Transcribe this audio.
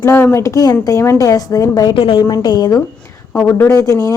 ఇంట్లో మటుకి ఎంత ఏమంటే వేస్తుంది కానీ బయట ఇలా ఏమంటే వేయదు. మా బుడ్డోడైతే నేనే.